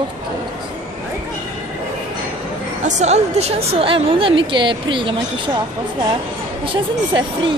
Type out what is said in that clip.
Gott ut. Alltså det känns så, även om det är mycket prylar man kan köpa och sådär. Det känns inte så här fri.